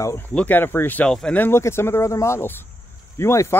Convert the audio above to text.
Look at it for yourself, and then look at some of their other models. You might find